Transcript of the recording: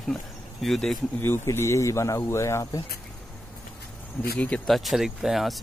View के लिए ही बना हुआ है यहाँ पे। देखिए कितना अच्छा दिखता है यहाँ से।